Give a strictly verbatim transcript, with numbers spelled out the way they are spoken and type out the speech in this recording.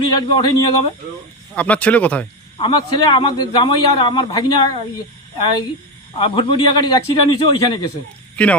Police আসবে, ওঠে নিয়ে যাবে। আপনার ছেলে কোথায়? আমার ছেলে, আমাদের জামাই আর আমার ভাগিনা এই, এই, ভটভটিয়া গাড়ি অ্যাক্সিডেন্ট হয়েছে, ওইখানে গেছে। কি নাম?